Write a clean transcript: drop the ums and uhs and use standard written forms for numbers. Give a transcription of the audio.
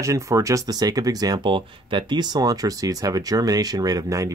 Imagine, for just the sake of example, that these cilantro seeds have a germination rate of 90.